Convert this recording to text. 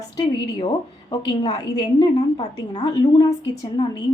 First video ஓகேங்களா. இது என்னென்னு பார்த்தீங்கன்னா லூனாஸ் கிச்சன் நான் நேம்.